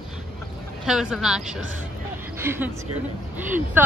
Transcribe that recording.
That was obnoxious. Scared me.